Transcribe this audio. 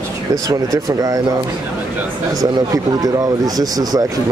This one, a different guy I know, because I know people who did all of these. This is actually